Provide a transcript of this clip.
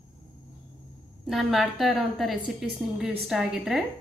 ನಾನು ಮಾಡ್ತಾ ಇರೋವಂಥ ರೆಸಿಪೀಸ್ ನಿಮಗೂ ಇಷ್ಟ ಆಗಿದ್ದರೆ